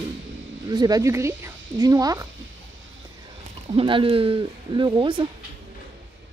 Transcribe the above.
Je sais pas, du gris, du noir. On a le rose.